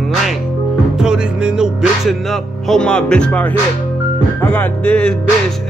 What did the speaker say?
Lane. Told these niggas no bitching up, hold my bitch by her hip. I got this bitch.